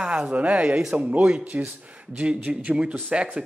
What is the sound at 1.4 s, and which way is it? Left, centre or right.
Speech, right.